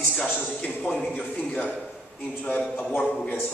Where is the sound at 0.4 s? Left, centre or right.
Left.